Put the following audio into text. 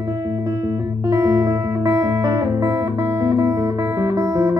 (no speech)